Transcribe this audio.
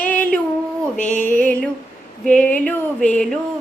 Velu Velu Velu Velu.